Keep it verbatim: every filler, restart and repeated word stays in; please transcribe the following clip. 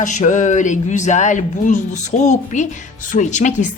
Şöyle güzel buzlu soğuk bir su içmek istedim.